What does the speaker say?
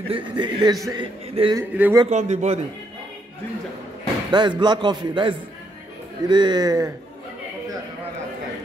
They wake up the body. Ginger. That is black coffee. That is the.